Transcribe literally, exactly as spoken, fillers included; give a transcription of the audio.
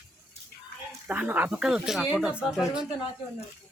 దాన్ని ఆ పక్కన వస్తే ఆ ఫోటో. బరువంతా నాకే ఉందనుకో.